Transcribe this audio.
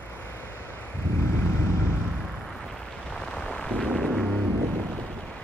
(no speech)